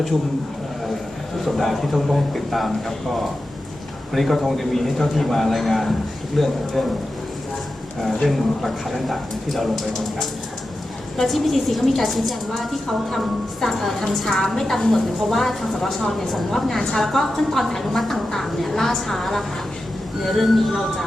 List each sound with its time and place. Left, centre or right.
1.5 s a woman's voice: centre
4.1 s a woman's voice: centre
8.3 s a woman's voice: centre
11.2 s a woman's voice: centre